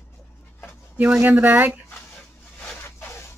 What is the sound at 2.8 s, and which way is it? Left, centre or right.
Zipper, left.